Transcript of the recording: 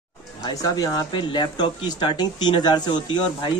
भाई साहब यहाँ पे लैपटॉप की स्टार्टिंग 3000 से होती है और भाई।